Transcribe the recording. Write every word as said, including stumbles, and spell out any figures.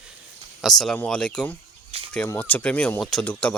আসসালামু আলাইকুম প্রিয় মৎস্যপ্রেমী ও মৎস্য উদ্যোক্তা।